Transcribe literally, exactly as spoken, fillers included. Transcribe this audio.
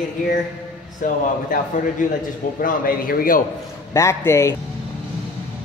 Here. So uh, without further ado, let's just whoop it on, baby. Here we go. Back day.